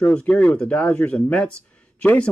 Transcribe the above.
Gary with the Dodgers and Mets. Jason